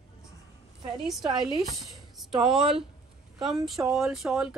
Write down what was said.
Very stylish stole cum shawl, shawl.